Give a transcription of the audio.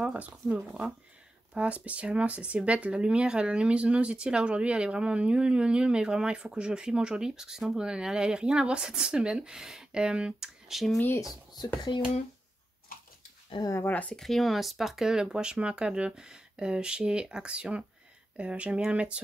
Est-ce qu'on le voit? Pas spécialement, c'est bête, la lumière, la luminosité là aujourd'hui, elle est vraiment nulle, nulle, nulle, mais vraiment il faut que je filme aujourd'hui parce que sinon vous n'allez rien avoir cette semaine. J'ai mis ce crayon, voilà, ces crayons Sparkle Brush Marker de chez Action. J'aime bien le mettre sur